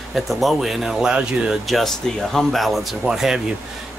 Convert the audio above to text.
at the low end and allows you to adjust the hum balance and what have you.